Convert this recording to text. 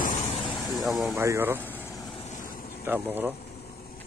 ଆମ ଭାଇ ଘର, ସେଟା ଆମ ଘର।